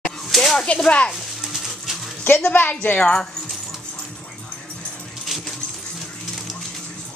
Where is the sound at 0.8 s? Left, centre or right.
Left.